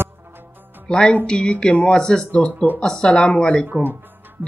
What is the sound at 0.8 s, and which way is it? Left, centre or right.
Music, centre.